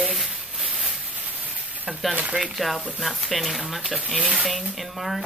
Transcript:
I've done a great job with not spending much of anything in March.